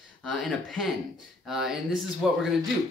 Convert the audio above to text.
And a pen. And this is what we're going to do.